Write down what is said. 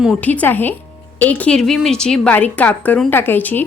मोठीच आहे. एक हिरवी मिरची बारीक काप करून टाकायची.